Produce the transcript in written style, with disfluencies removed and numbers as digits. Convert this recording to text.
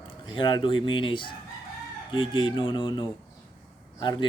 Geraldo Jimenez, JJ No No No, Arnie.